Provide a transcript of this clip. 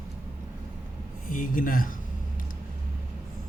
ಈಗಿನ.